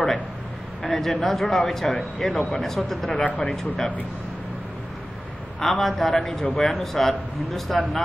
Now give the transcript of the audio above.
જોડાય અને જે ન જોડાવા ઈચ્છા હોય એ લોકોને સ્વતંત્ર રાખવાની છૂટ આપી. આમ આ ધારાની જોગવાઈ અનુસાર હિન્દુસ્તાનના